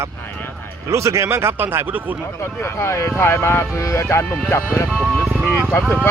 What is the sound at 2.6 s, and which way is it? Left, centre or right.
Speech, left.